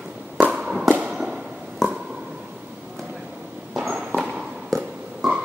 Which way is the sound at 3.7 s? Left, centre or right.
Centre.